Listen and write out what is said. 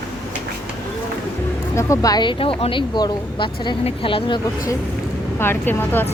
দেখো বাইরেটাও অনেক বড়, বাচ্চারা এখানে খেলাধুলা করছে, পার্কের মতো আছে।